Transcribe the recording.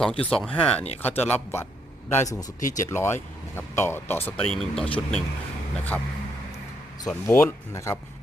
2.25 เนี่ยเขาจะรับวัตต์ได้สูงสุดที่ 700 นะครับต่อ string หนึ่งต่อชุดหนึ่งนะครับ ส่วนโวลต์นะครับ